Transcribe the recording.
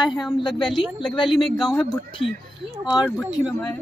आए हैं हम लगवैली। लगवैली में एक गांव है भुट्ठी, और भुट्ठी में हम आए।